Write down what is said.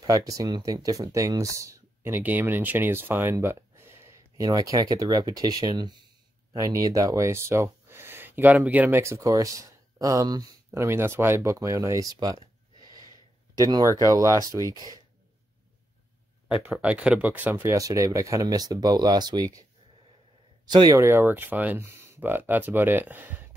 Practicing different things in a game and in shinny is fine, but you know, I can't get the repetition I need that way. So you got to get a mix, of course. And I mean, that's why I book my own ice, but didn't work out last week. I could have booked some for yesterday, but I kind of missed the boat last week. So the ODR worked fine, but that's about it.